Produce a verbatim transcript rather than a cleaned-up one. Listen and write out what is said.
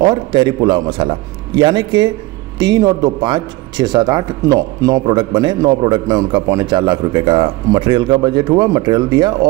और तहरी पुलाव मसाला, यानी कि तीन और दो पाँच, छः सात आठ नौ, नौ प्रोडक्ट बने। नौ प्रोडक्ट में उनका पौने चार लाख रुपए का मटेरियल का बजट हुआ, मटेरियल दिया।